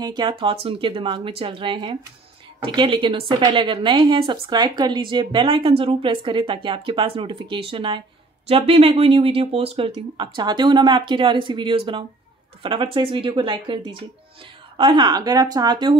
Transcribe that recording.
हैं, क्या थॉट्स उनके दिमाग में चल रहे हैं, ठीक है। लेकिन उससे पहले अगर नए हैं सब्सक्राइब कर लीजिए, बेल आइकन जरूर प्रेस करें ताकि आपके पास नोटिफिकेशन आए जब भी मैं कोई new video post करती हूँ। आप चाहते हो ना मैं आपके लिए और ऐसी वीडियोस बनाऊँ, तो फटाफट से इस वीडियो को लाइक कर दीजिए। और हाँ, अगर आप चाहते हो